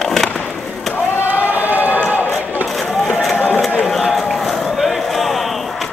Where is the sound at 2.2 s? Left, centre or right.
Left.